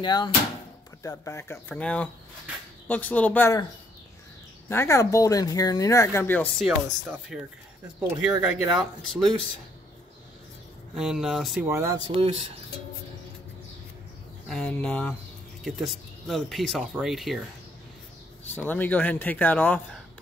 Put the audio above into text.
Down, put that back up for now. Looks a little better. Now I got a bolt in here, and you're not going to be able to see all this stuff here. This bolt here I got to get out. It's loose. And see why that's loose. And get this other piece off right here. So let me go ahead and take that off.